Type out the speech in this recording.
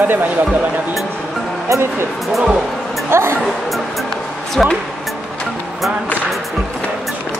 Badde manyi bagabana bingi. Everything. 1, 2, 3.